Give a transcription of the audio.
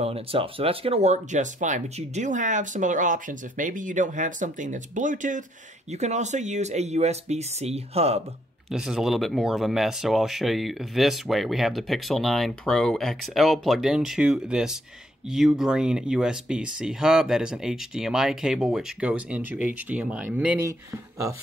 Phone itself. So that's going to work just fine, but you do have some other options. If maybe you don't have something that's Bluetooth, you can also use a USB-C hub. This is a little bit more of a mess, so I'll show you this way. We have the Pixel 9 Pro XL plugged into this Ugreen USB-C hub. That is an HDMI cable, which goes into HDMI Mini, a